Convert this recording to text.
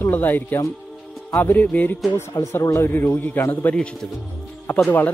ഉള്ളതായിരിക്കാം. അവർ varicose അൾസറുള്ള ഒരു രോഗിക്കാണ് ഇത് പരീക്ഷിച്ചത്. അപ്പോൾ അത് വളരെ